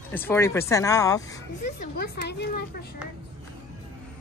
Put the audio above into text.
It's 40% off. Is this what size am I for shirts?